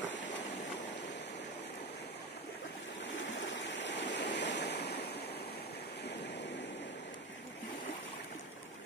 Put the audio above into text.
(no speech)